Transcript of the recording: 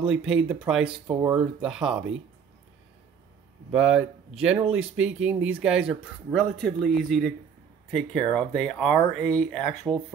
Paid the price for the hobby. But generally speaking, these guys are relatively easy to take care of. They are a actual